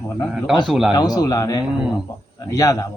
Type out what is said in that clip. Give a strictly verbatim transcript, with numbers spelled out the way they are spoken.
ပေါ့နော် တောင်းဆိုလာ တောင်းဆိုလာတဲ့ဟိုပေါ့အရသာပေါ့။